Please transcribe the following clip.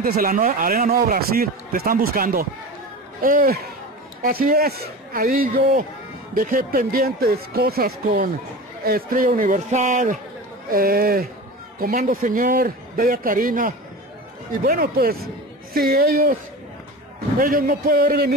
De la Arena Nuevo Brasil te están buscando. Así es, ahí yo dejé pendientes cosas con Estrella Universal, Comando Señor, Bella Karina. Y bueno, pues si ellos no pueden venir.